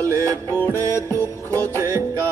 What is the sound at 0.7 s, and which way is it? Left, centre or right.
Music, right.